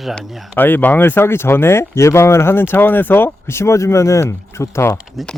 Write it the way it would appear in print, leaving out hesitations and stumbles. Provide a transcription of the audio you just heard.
아니야. 아예 망을 싸기 전에 예방을 하는 차원에서 심어주면은 좋다.